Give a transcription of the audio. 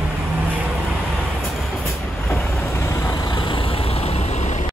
(no speech)